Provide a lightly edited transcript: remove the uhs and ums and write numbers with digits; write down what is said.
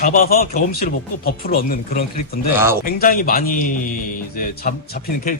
잡아서 경험치를 먹고 버프를 얻는 그런 캐릭터인데 굉장히 많이 이제 잡히는 캐릭터.